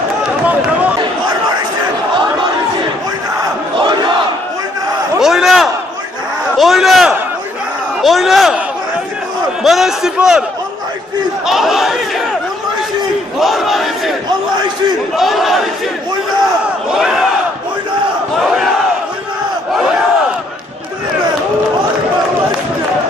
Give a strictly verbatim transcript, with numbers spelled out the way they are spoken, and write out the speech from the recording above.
Tamam tamam. Orman için. Orman için. Oyna. Oyna. Oyna. Oyna. Oyna. Oyna. Maraşspor. Allah için. Allah için. Allah için. Orman için. Allah için. Allah için. Oyna. Oyna. Oyna. Oyna. Oyna. Oyna.